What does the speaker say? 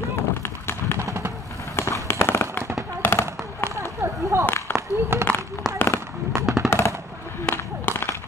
刚才射击后，敌军已经开始逐渐向后山区退。